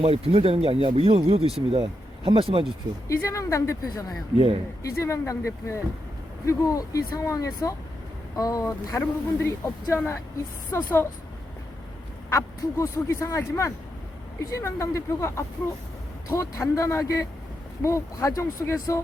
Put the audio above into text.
분열되는 게 아니냐 뭐 이런 우려도 있습니다. 한 말씀만 해주십시오. 이재명 당대표잖아요. 예. 이재명 당대표의 그리고 이 상황에서 다른 부분들이 없지 않아 있어서 아프고 속이 상하지만 이재명 당대표가 앞으로 더 단단하게 뭐 과정 속에서.